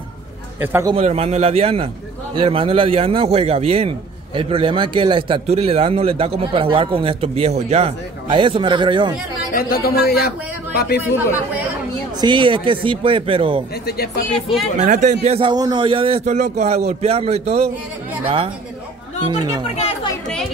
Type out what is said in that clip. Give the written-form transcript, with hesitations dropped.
Está como el hermano de la Diana. El hermano de la Diana juega bien. El problema es que la estatura y la edad no les da como para jugar con estos viejos ya. A eso me refiero yo. Esto es como ya papi fútbol. Sí, es que sí, pues, pero... Este ya es papi fútbol. Imagínate, empieza uno ya de estos locos a golpearlo y todo. Va. No, porque eso hay reglas.